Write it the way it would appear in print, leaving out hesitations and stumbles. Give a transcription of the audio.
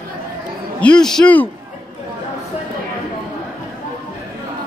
You shoot.